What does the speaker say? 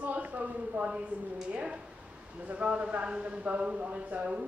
Smallest bone in your body is in your ear. And there's a rather random bone on its own.